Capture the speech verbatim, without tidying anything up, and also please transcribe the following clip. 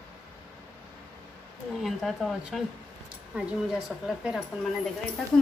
ଏନ୍ତା ତ ଅଛନ୍। ଆଜି ମୁଜା ସକାଳେ ଫେର୍ ଆପଣମାନେ ଦେଖିବେ ତାକୁ।